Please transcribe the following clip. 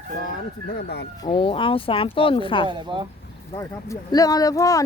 35 บาท โอ้ เอาสามต้นค่ะ ได้ครับ เลือกเอาเลยพ่อ